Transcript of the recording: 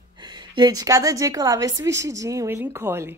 Gente, cada dia que eu lavo esse vestidinho, ele encolhe.